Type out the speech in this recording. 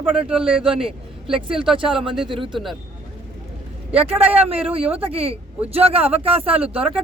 పడటం లేదు అని ఫ్లెక్సీలతో చాలా మంది తిరుగుతున్నారు. ఎక్కడయ్యా మీరు యువతకి ఉద్యోగ అవకాశాలు దొరక